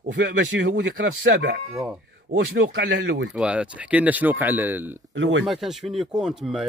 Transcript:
وفي ماشي هو يقرا في السابع. وشنو وقع له الولد؟ احكي لنا شنو وقع الولد. ما كانش فين يكون تما.